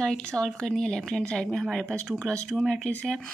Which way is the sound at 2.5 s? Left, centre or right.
Centre.